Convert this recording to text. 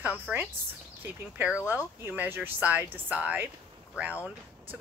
Circumference, keeping parallel, you measure side to side, ground to the